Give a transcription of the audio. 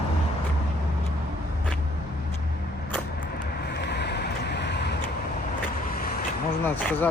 Можна сказати.